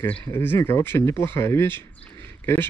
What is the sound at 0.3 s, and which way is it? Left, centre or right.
Speech, left.